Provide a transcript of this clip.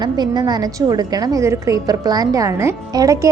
പിന്നെ നനച്ചു കൊടുക്കണം. ഇതൊരു ക്രീപ്പർ പ്ലാന്റ് ആണ്. ഇടയ്ക്ക്.